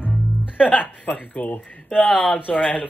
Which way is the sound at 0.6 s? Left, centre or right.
Left.